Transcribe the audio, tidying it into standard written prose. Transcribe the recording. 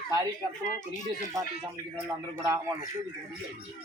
కార్యకర్తలు, తెలుగుదేశం పార్టీకి సంబంధించిన వాళ్ళు అందరూ కూడా వాళ్ళు ఉపయోగించుకోవడం జరిగింది.